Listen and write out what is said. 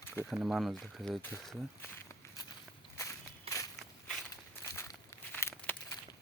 এখানে মানুষ দেখা যাইতেছে।